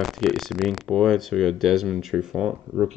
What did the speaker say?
Have to get you some ink, boy. So we got Desmond Trufant, rookie.